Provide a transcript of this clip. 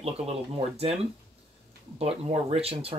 Look a little more dim, but more rich in terms.